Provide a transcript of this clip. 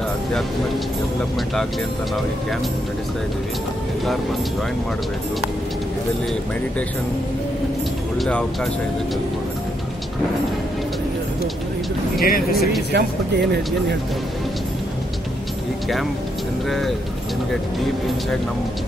ಆಧ್ಯಾತ್ಮಿಕ ಡೆವಲಪ್ಮೆಂಟ್ ಆಗಲಿ ಅಂತ ನಾವು ಈ ಕ್ಯಾಂಪ್ ನಡೆಸ್ತಾ ಇದ್ದೀವಿ. ಎಲ್ಲರೂ ಬಂದು ಜಾಯಿನ್ ಮಾಡಬೇಕು. ಇದರಲ್ಲಿ ಮೆಡಿಟೇಷನ್ ಒಳ್ಳೆ ಅವಕಾಶ ಇದೆ ಕಲ್ತ್ಕೊಳ್ಳೋಕ್ಕೆ. ಈ ಕ್ಯಾಂಪ್ ಬಗ್ಗೆ ಏನು ಹೇಳ್ತಾರೆ? ಈ ಕ್ಯಾಂಪ್ ಅಂದರೆ ನಿಮಗೆ ಡೀಪ್ ಇನ್ಸೈಡ್ ನಮ್ಮ.